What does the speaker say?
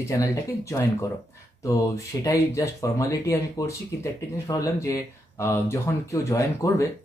চ্যানেলটাকে জয়েন করো। তো সেটাই জাস্ট ফর্মালিটি আমি করছি। কিন্তু একটা জিনিস ভাবলাম যে যখন কেউ জয়েন করবে।